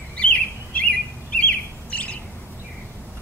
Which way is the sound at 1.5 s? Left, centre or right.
Left.